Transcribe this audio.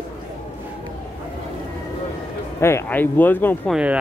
Hey, I was going to point it